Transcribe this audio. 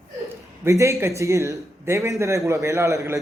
விஜய் கட்சியில் தேவேந்திரகுல வேளாளர்களுக்கு.